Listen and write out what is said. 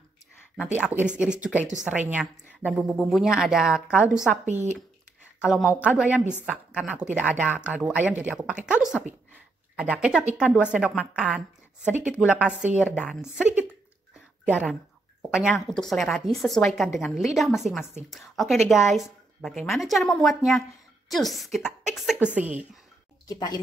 Nanti aku iris-iris juga itu serainya. Dan bumbu-bumbunya ada kaldu sapi. Kalau mau kaldu ayam bisa, karena aku tidak ada kaldu ayam jadi aku pakai kaldu sapi. Ada kecap ikan 2 sendok makan, sedikit gula pasir, dan sedikit garam. Pokoknya untuk selera disesuaikan dengan lidah masing-masing. Oke deh guys, bagaimana cara membuatnya? Cus, kita eksekusi. Kita iris.